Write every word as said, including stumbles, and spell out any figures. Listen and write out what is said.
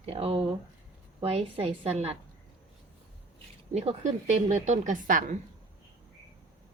เดี๋ยวเอา ไว้ใส่สลัด นี่ก็ขึ้นเต็มเลยต้นกระสัง